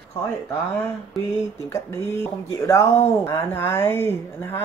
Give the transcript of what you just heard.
Khó vậy ta. Đi tìm cách đi, không chịu đâu. À, anh hai, anh hai.